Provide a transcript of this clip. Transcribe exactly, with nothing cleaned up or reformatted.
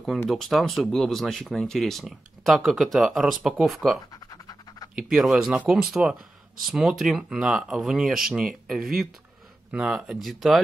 Какую-нибудь док-станцию, было бы значительно интереснее. Так как это распаковка и первое знакомство, смотрим на внешний вид, на детали.